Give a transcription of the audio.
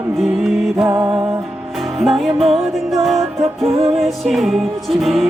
나의 모든 것 다 품으신 주님.